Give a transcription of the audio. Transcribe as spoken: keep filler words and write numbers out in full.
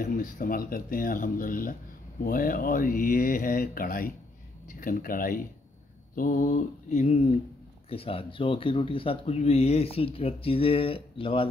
हम इस्तेमाल करते हैं अल्हम्दुलिल्लाह, वो है। और ये है कढ़ाई, चिकन कढ़ाई। तो इन के साथ जौ की रोटी के साथ कुछ भी ये चीज़ें लवाज़।